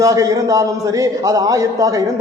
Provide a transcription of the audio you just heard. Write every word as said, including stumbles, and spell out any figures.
இருந்தாலும் சரி, அது ஆயத்தாக இருந்தாலும்.